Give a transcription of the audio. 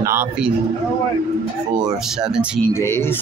Banoffee for 17 days.